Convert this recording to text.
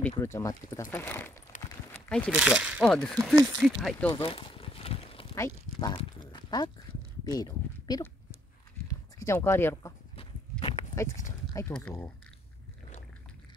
ビクロちゃん待ってください。はい、ちびくろ。あ、はい、どうぞ。はい、パクパク、ペロペロ。月ちゃんおかわりやろうか。はい、月ちゃん。はい、どうぞ。